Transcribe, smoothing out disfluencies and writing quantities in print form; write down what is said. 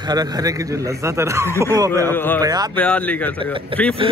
खाना खाने की जो लज्जत है ना, वो मैं आपको बयान नहीं कर सकता। Free food.